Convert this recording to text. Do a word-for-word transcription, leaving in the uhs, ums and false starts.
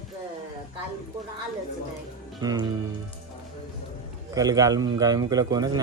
काल कोण आलंच नाही. हम्म. काल गाल गायमुखला कोणच नाही.